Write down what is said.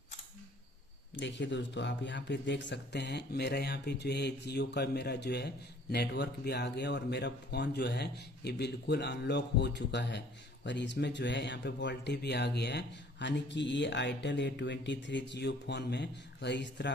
देखिए दोस्तों, आप यहाँ पे देख सकते हैं मेरा यहाँ पे जो है जियो का मेरा जो है नेटवर्क भी आ गया और मेरा फ़ोन जो है ये बिल्कुल अनलॉक हो चुका है और इसमें जो है यहाँ पे वोल्टी भी आ गया है। यानी कि ये itel A23 Jio phone में अगर इस तरह।